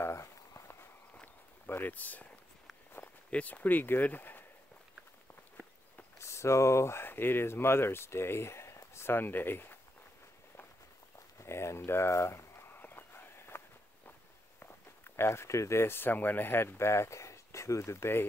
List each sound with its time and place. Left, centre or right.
0.0 s walk: left
1.2 s a sound: left
3.3 s speech: left
6.1 s speech: left
7.1 s speech: left
11.3 s a sound: left
14.6 s speech: left